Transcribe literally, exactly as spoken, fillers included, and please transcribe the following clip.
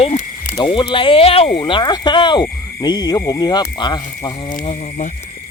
โดนแล้วนะ นี่ครับผมนี่ครับมามามามามา